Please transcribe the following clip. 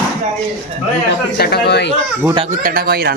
গোটা কুত্তাটা কই? গোটা কুত্তাটা কই?